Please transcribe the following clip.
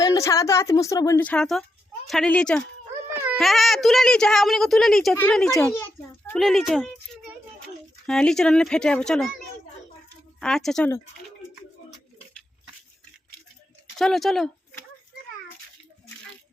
বন্ধু ছাড়া তো আছে, মুস্তর বন্ধু ছাড়া তো, ছাড়িয়ে নিয়েছ। হ্যাঁ হ্যাঁ, তুলে নিয়েছ। হ্যাঁ, অমনি করে তুলে নিয়েছ, তুলে নিয়েছ, তুলে নিয়েছ। হ্যাঁ, লিচো, নাহলে ফেটে যাবো। চলো, আচ্ছা চলো চলো চলো।